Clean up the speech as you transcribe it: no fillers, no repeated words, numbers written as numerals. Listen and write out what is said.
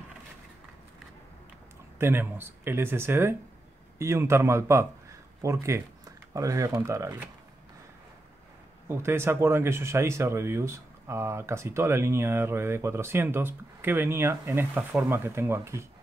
Tenemos el SSD y un thermal pad. ¿Por qué? Ahora les voy a contar algo. Ustedes se acuerdan que yo ya hice reviews a casi toda la línea RD400 que venía en esta forma que tengo aquí.